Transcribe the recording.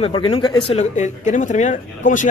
Porque nunca, eso es lo que queremos terminar. ¿Cómo llega?